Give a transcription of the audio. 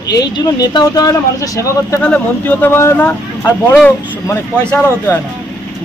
এই জন্য নেতা হতে হয় না, মানুষের সেবা করতে গেলে মন্ত্রী হতে পারে না, আর বড় মানে পয়সাওয়ালা হতে হয় না।